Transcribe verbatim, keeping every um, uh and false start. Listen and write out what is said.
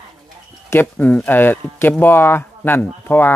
เก็บเอ่อเก็บบ่อนั่นเพราะว่า